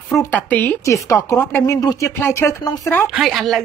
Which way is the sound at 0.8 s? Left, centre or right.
Left.